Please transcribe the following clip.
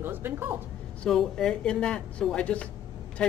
Has been called. So in that, so I just type.